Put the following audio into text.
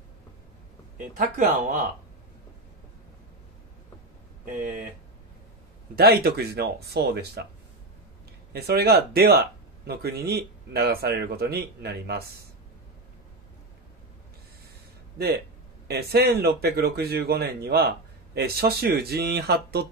沢庵は、大徳寺の僧でした。それが出羽の国に流されることになります。で、1665年には、諸州寺院法度。